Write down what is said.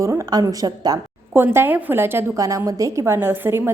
करून आणू शकता. कोणत्याही फुलाच्या दुकानामध्ये किंवा नर्सरीमध्ये.